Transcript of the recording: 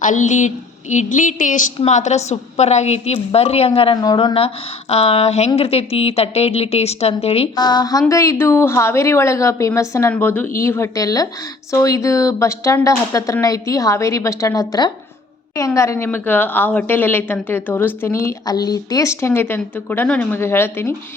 ಅಲ್ಲಿ ಇಡ್ಲಿ ಟೇಸ್ಟ್ ಮಾತ್ರ ಸೂಪರ್ ಆಗೈತಿ. ಬರ್ರಿ ಹಂಗಾರ ನೋಡೋಣ ಹೆಂಗಿರ್ತೈತಿ ತಟ್ಟೆ ಇಡ್ಲಿ ಟೇಸ್ಟ್ ಅಂತೇಳಿ. ಹಂಗೆ ಇದು ಹಾವೇರಿ ಒಳಗೆ ಫೇಮಸ್ ಅನ್ಬೋದು ಈ ಹೋಟೆಲ್. ಸೊ ಇದು ಬಸ್ ಸ್ಟ್ಯಾಂಡ್ ಹತ್ತತ್ರನ ಐತಿ, ಹಾವೇರಿ ಬಸ್ ಸ್ಟ್ಯಾಂಡ್ ಹತ್ರ. ಹಂಗಾರೆ ನಿಮಗೆ ಆ ಹೋಟೆಲ್ ಎಲ್ಲೈತೆ ಅಂತೇಳಿ ತೋರಿಸ್ತೀನಿ. ಅಲ್ಲಿ ಟೇಸ್ಟ್ ಹೆಂಗೈತೆ ಅಂತ ಕೂಡ ನಿಮಗೆ ಹೇಳ್ತೀನಿ.